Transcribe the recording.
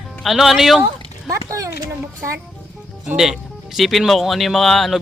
Ano yung? Bato yung binubuksan? Hindi. Isipin mo kung ano yung mga ano.